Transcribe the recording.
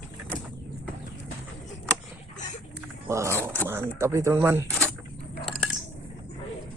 Wow, mantap nih teman-teman.